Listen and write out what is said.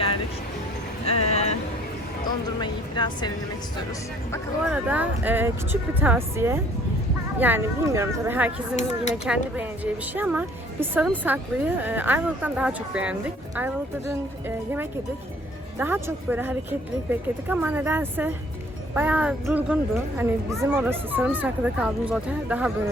Geldik. Dondurma yiyip biraz serinlemek istiyoruz. Bakın bu arada küçük bir tavsiye. Yani bilmiyorum tabii, herkesin yine kendi beğeneceği bir şey ama biz Sarımsaklı'yı Ayvalık'tan daha çok beğendik. Ayvalık'ta dün yemek yedik. Daha çok böyle hareketlilik bekledik ama nedense bayağı durgundu. Hani bizim orası, Sarımsaklı'da kaldığımız otel daha böyle.